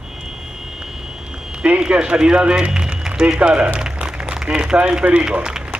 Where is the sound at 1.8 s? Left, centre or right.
Centre.